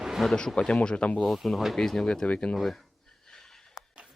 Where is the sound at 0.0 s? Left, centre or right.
Centre.